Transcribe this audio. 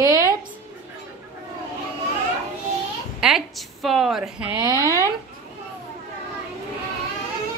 Grapes. H for hen.